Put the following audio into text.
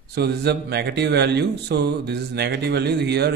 So this is a negative value. So this is negative value here.